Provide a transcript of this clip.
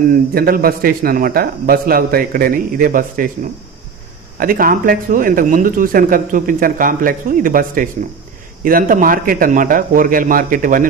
General bus station అనమాట. బస్సులు ఆగుతాయి ఇక్కడేని. ఇదే బస్ స్టేషను. అది కాంప్లెక్స్. ఇంతకు ముందు చూశాను కదా, చూపించాను కాంప్లెక్స్. ఇది బస్ స్టేషను. ఇదంతా మార్కెట్ అనమాట, కూరగాయల మార్కెట్ ఇవన్నీ.